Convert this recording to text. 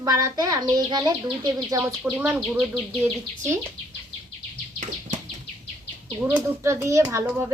বাড়াতে আমি এখানে 2 টেবিল চামচ পরিমাণ গুঁড়ো দুধ দিয়ে দিচ্ছি। গুঁড়ো দুধটা দিয়ে ভালোভাবে।